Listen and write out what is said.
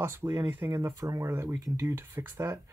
Possibly anything in the firmware that we can do to fix that.